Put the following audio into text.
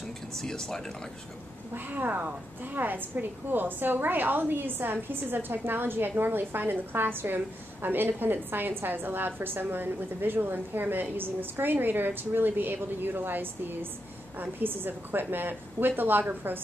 Can see a slide in a microscope. Wow, that's pretty cool. So, right, all these pieces of technology I'd normally find in the classroom, Independent Science has allowed for someone with a visual impairment using a screen reader to really be able to utilize these pieces of equipment with the LoggerPro